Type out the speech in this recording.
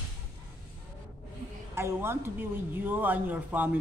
I want to be with you and your family.